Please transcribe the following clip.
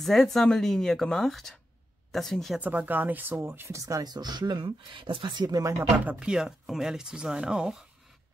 Seltsame Linie gemacht. Das finde ich jetzt aber gar nicht so, ich finde das gar nicht so schlimm. Das passiert mir manchmal bei Papier, um ehrlich zu sein, auch.